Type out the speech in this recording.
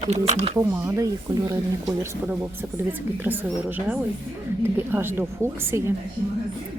І різні помади, є кольори, мені колір сподобався. Подивіться, який красивий рожевий, такий аж до фуксії.